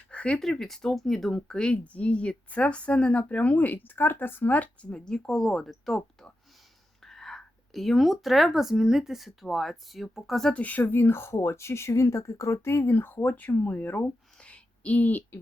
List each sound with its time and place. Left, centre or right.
0.1 s a sound: left
0.3 s speech: centre; by 4.9 s left
4.9 s speech: centre
5.3 s speech: centre
7.0 s whispering: centre
8.7 s speech: centre
10.5 s speech: left
12.6 s speech: left
13.3 s speech: left
14.4 s a sound: left